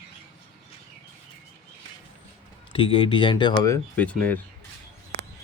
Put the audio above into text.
ঠিক এই ডিজাইনটাই হবে পেছনের।